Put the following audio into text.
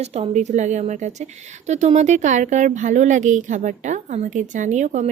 Just অমৃত লাগে আমার কাছে। তো তোমাদের কার কার ভালো লাগে এই খাবারটা আমাকে জানিও কমেন্ট।